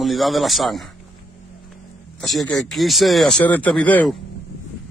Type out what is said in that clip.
Comunidad de La Zanja. Así que quise hacer este video.